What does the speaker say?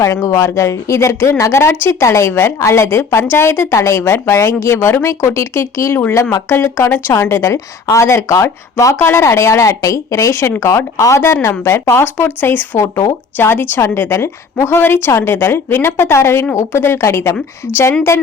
வழங்குவார்கள். இதற்கு நகராட்சி தலைவர் அல்லது பஞ்சாயத்து தலைவர் வழங்கிய வறுமை கோட்டிற்கு கீழ் உள்ள மக்களுக்கான சான்றிதழ், ஆதார் கார்டு, வாக்காளர் அடையாள அட்டை, ration card, Aadhaar number, passport size photo, ஜாதி சான்றிதழ், முகவரி சான்றிதழ், விண்ணப்பதாரரின் ஒப்புதல் கடிதம், ஜன்தன்.